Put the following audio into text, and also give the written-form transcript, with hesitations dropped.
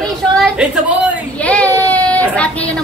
It's a boy! Yes! At ngayon.